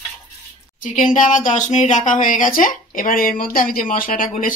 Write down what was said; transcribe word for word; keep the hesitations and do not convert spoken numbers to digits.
চিকেনটা আমার দশ মিনিট রাখা হয়ে গেছে। এবার এর মধ্যে আমি যে মশলাটা গুলে